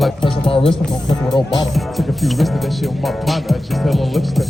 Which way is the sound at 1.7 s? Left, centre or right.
Centre.